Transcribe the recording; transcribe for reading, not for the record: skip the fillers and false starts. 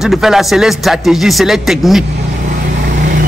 De faire là, c'est les stratégies, c'est les techniques.